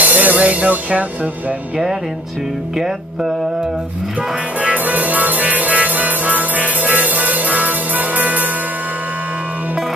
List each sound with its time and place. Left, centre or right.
0.0 s music: right
4.6 s music: right